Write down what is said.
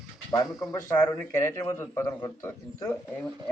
Vermi compost সার উনি ক্যারেটের মধ্যে উৎপাদন করতো, কিন্তু এই।